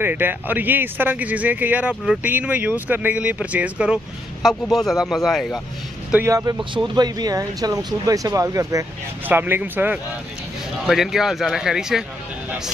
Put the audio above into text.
Rate है। और ये इस तरह की चीज़ें हैं कि यार आप रूटीन में यूज़ करने के लिए परचेज़ करो, आपको बहुत ज़्यादा मज़ा आएगा। तो यहाँ पे मकसूद भाई भी हैं, इंशाल्लाह मकसूद भाई से बात करते हैं। अस्सलाम वालेकुम सर, भजन क्या हाल चाल है, खैरी से?